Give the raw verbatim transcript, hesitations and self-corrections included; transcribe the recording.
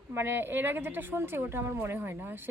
মানে এর আগে যেটা শুনছি ওটা আমার মনে হয় না।